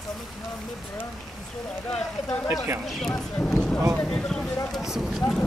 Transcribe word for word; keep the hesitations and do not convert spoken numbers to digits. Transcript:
Мепиям.